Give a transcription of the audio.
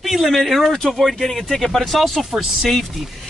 Speed limit in order to avoid getting a ticket, but it's also for safety.